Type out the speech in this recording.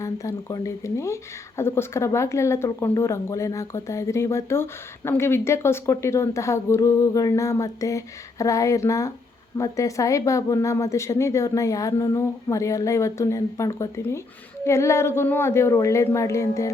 ಅಂತ ಅಂದ್ಕೊಂಡಿದ್ದೀನಿ. ಅದಕ್ಕೋಸ್ಕರ ಬಾಗಿಲೆಲ್ಲ ತೊಳ್ಕೊಂಡು ರಂಗೋಲಿನ ಹಾಕೋತಾ ಇದ್ದೀನಿ. ಇವತ್ತು ನಮಗೆ ವಿದ್ಯೆ ಕಲಿಸ್ಕೊಟ್ಟಿರುವಂತಹ ಗುರುಗಳನ್ನ ಮತ್ತು ರಾಯರನ್ನ ಮತ್ತು ಸಾಯಿಬಾಬಾನ ಮತ್ತು ಶನಿದೇವ್ರನ್ನ ಯಾರನ್ನೂ ಮರೆಯೋಲ್ಲ, ಇವತ್ತು ನೆನ್ಪು ಮಾಡ್ಕೋತೀನಿ. ಎಲ್ಲರಿಗೂ ಆ ದೇವ್ರು ಒಳ್ಳೇದು ಮಾಡಲಿ ಅಂತ.